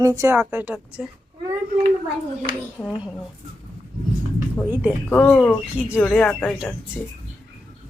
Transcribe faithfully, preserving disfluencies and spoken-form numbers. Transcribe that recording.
নিচে আকাশ ডাকছে। হুম হুম, ওই দেখো কি জোরে আকাশ ডাকছে।